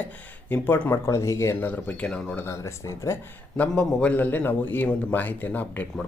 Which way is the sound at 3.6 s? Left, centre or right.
Left.